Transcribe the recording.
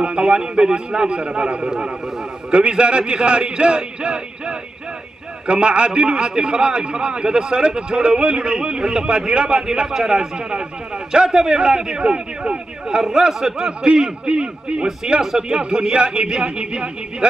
قوانین به د اسلام سره برابرو. که وزارت خارجه، که معادن استخراج، که د سړک جوړول وي، دلته په ادیره باندې نقشه راځي، چاته به یې وړاندې کوو؟ حراسة الدین وسیاست الدنیا به. دا.